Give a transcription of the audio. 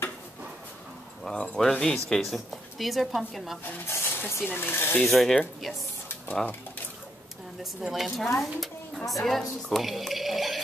Wow. What are these, Casey? These are pumpkin muffins. Christina made those. These right here? Yes. Wow. And this is the lantern. See it? Cool.